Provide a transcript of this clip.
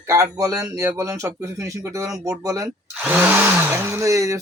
কাঠ বলেন, ইয়ে বলেন, সবকিছু ফিনিশিং করতে পারেন, বোর্ড বলেন। এখন কিন্তু এই।